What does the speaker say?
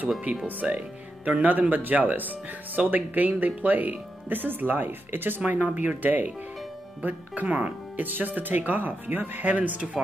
To what people say. They're nothing but jealous, so the game they play. This is life. It just might not be your day. But come on, it's just a take off. You have heavens to far.